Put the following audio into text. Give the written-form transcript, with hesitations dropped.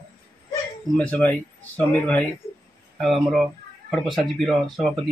ଉମେଶ ଭାଇ, ସମୀର ଭାଇ ଆଉ ଆମର ଖଡ଼ପସା ଜିପିର ସଭାପତି।